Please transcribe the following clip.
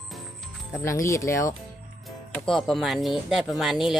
กำลังรีดแล้ว แล้วก็ประมาณนี้ได้ประมาณนี้แล้ว